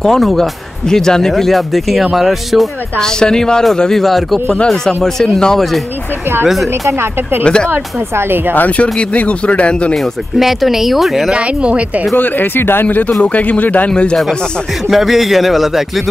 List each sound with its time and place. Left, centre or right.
0.0 s speech: centre
3.0 s speech: centre
8.5 s speech: left
10.3 s speech: centre
11.3 s speech: right
12.2 s speech: left
13.2 s speech: left
14.9 s speech: centre